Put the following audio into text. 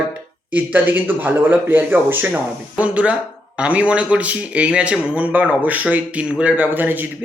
ইত্যাদি কিন্তু ভালো ভালো প্লেয়ারকে অবশ্যই নামাবে। বন্ধুরা, আমি মনে করছি এই ম্যাচে মোহনবাগান অবশ্যই 3 গোলের ব্যবধানে জিতবে।